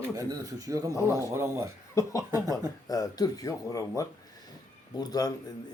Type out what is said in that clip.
Bende de Türkçe yok ama horon var. Horon var. Evet, türkü yok, horon var. Buradan.